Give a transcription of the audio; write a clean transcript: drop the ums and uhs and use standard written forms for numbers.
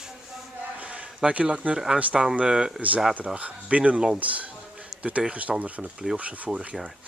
Luikje Lakner, aanstaande zaterdag binnenland, de tegenstander van de play-offs van vorig jaar.